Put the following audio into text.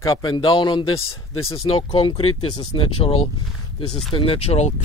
Up and down on this. This is no concrete, this is natural. This is the natural.